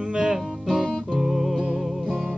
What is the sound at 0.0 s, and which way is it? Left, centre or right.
Music, right.